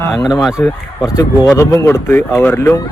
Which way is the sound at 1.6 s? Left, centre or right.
Left.